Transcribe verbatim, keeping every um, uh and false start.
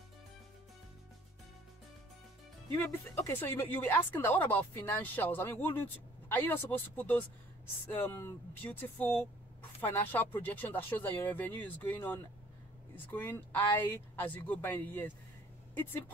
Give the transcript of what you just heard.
You may be th- okay, so you may, you'll be asking that, what about financials? I mean, wouldn't, are you not supposed to put those um, beautiful financial projections that shows that your revenue is going on, is going high as you go by in the years? It's important.